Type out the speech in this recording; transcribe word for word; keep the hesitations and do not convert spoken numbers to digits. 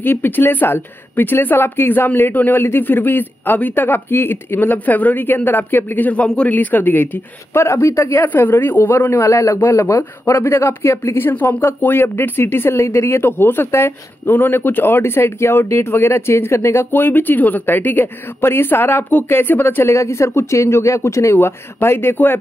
कि पिछले साल पिछले साल आपकी एग्जाम लेट होने वाली थी, फिर भी अभी तक आपकी मतलब फरवरी के अंदर आपकी एप्लीकेशन फॉर्म को रिलीज कर दी गई थी, पर अभी तक यार फरवरी ओवर होने वाला है लगभग लगभग, और अभी तक आपकी एप्लीकेशन फॉर्म का कोई update CT cell नहीं दे रही है। तो हो सकता है उन्होंने कुछ और डिसाइड किया और डेट वगैरह चेंज करने का कोई भी चीज हो सकता है, ठीक है। पर ये सारा आपको कैसे पता चलेगा कि सर कुछ चेंज हो गया कुछ नहीं हुआ? भाई देखो।